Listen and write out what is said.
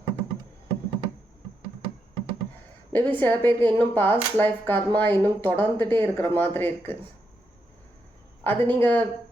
Maybe சில பேருக்கு இன்னும் பாஸ்ட் லைஃப் கர்மா இன்னும் தொடர்ந்துட்டே இருக்கிற மாதிரி இருக்குது. அது நீங்கள்